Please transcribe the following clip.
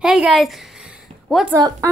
Hey guys, what's up?